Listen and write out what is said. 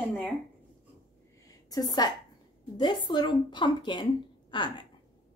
In there to set this little pumpkin on it.